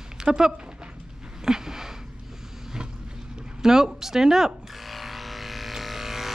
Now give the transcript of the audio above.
Up, up. Nope, stand up.